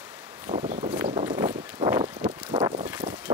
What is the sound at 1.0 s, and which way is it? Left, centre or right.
Vehicle, right.